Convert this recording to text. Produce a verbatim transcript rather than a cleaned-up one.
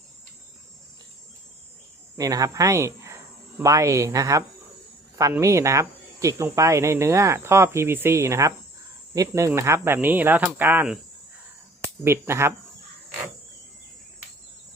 นี่นะครับให้ ใบนะครับ ฟันมีดนะครับ จิกลงไปในเนื้อท่อ พี วี ซี นะครับ นิดนึงนะครับ แบบนี้แล้วทำการ บิดนะครับ